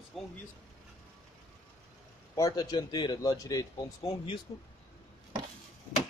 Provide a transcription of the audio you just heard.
Com risco. Porta dianteira do lado direito, pontos com risco.